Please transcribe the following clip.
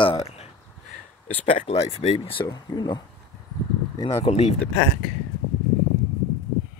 It's pack life, baby. So, you know, they're not gonna leave the pack.